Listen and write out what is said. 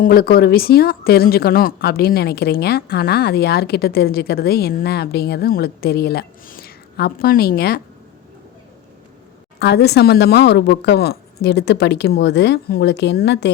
உங்களுக்கு ஒரு விஷயம் தெரிஞ்சுக்கணும் அப்படின்னு நினைக்கிறீங்க. ஆனால் அது யார்கிட்ட தெரிஞ்சுக்கிறது என்ன அப்படிங்கிறது உங்களுக்கு தெரியலை. அப்போ நீங்கள் அது சம்மந்தமாக ஒரு புக்கை எடுத்து படிக்கும்போது உங்களுக்கு என்ன.